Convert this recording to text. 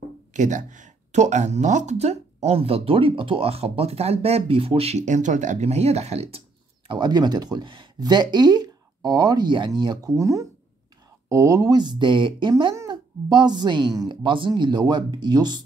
كده. تقى knocked on the door، يبقى تقى خبطت على الباب before she entered، قبل ما هي دخلت أو قبل ما تدخل. The إيه are يعني يكونوا، always دائما، buzzing، buzzing اللي هو.